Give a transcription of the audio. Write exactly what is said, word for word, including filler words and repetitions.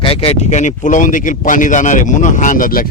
काही काही ठिकाणी पुलावून देखील पाणी जाणार आहे, म्हणून हा अंदाज लक्षात.